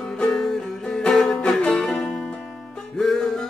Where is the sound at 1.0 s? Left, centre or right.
Centre.